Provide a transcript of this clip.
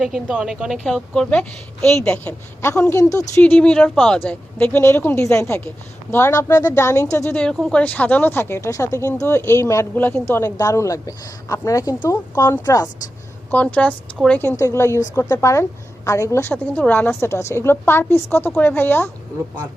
কিন্তু অনেক অনেক হেল্প করবে। এই দেখেন, এখন কিন্তু 3D mirror পাওয়া যায়, দেখবেন এরকম ডিজাইন থাকে। ধরেন আপনাদের ডাইনিংটা যদি এরকম করে সাজানো থাকে, এটার সাথে কিন্তু এই ম্যাটগুলো কিন্তু অনেক দারুণ লাগবে। আপনারা কিন্তু কন্ট্রাস্ট কন্ট্রাস্ট করে কিন্তু এগুলো ইউজ করতে পারেন। আর এগুলোর সাথে কিন্তু রানার সেট আছে। এগুলো পার পিস কত করে ভাইয়া? এগুলো পার